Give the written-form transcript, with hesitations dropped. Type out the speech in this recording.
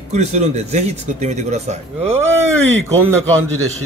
っくりするんで、ぜひ作ってみてください。はい、こんな感じで。